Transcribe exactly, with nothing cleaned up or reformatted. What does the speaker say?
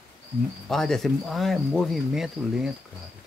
Ah, deve ser, ah, é movimento lento, cara.